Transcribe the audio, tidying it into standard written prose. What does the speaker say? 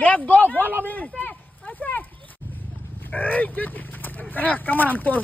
Let's go, follow me. এই যে কামারাম তোর।